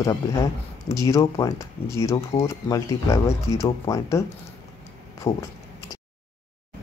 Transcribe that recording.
बराबर है 0.04 multiply by 0.4।